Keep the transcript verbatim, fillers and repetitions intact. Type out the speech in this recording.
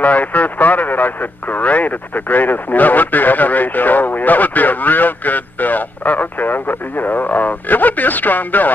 I first thought of it, I said, great, it's the greatest New York That would be a heavy bill. cabaret show we ever That would be a real good bill. Uh, okay, I'm go- you know. Uh, It would be a strong bill.